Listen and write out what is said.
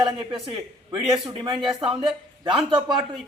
అని చెప్పేసి PDS demand చేస్తూ ఉంది. దాంతోపాటు.